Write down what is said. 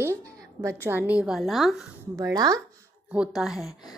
बचाने वाला बड़ा होता है।